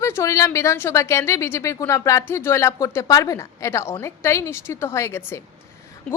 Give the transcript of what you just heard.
চড়িলাম বিধানসভা কেন্দ্রে বিজেপির কোনো প্রার্থী জয়লাভ করতে পারবে না, এটা অনেকটাই নিশ্চিত হয়ে গেছে।